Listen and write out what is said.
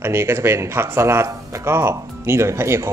อันนี้ก็จะเป็นผักสลัดแล้วก็นี่เลยพระเอกของ